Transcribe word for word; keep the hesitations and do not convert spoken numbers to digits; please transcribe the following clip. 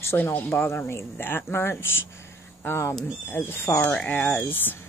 Actually don't bother me that much um, as far as.